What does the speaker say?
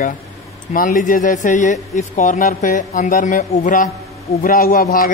मान लीजिए जैसे ये इस कॉर्नर पे अंदर में उभरा हुआ भाग।